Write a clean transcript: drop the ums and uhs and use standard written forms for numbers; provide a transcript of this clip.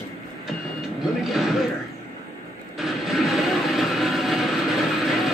Let me get clear.